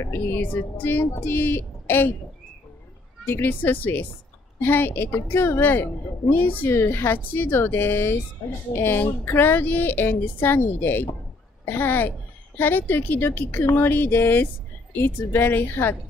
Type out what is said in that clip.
Is 28 degrees Celsius. はい、今日は28度です。And cloudy and sunny day. はい。晴れ時々曇りです。It's very hot.